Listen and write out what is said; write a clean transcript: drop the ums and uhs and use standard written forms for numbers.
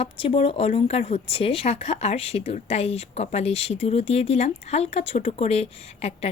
সবচেয়ে বড় অলংকার হচ্ছে শাখা আর সিঁদুর, তাই কপালে সিঁদুরও দিয়ে দিলাম। হালকা ছোট করে একটা।